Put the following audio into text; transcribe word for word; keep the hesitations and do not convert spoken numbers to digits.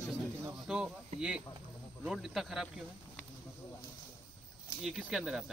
तो ये रोड इतना खराब क्यों है? ये किसके अंदर आता है?